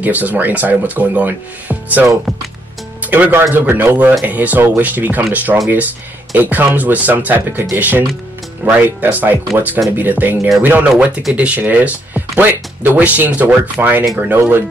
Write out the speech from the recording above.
Gives us more insight on what's going on. So, in regards of Granolah and his whole wish to become the strongest, it comes with some type of condition, right? That's like what's going to be the thing there. We don't know what the condition is, but the wish seems to work fine, and Granolah